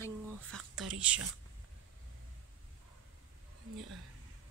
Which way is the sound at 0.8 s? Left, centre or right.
Centre.